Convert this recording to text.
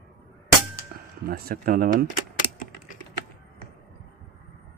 Masuk teman-teman.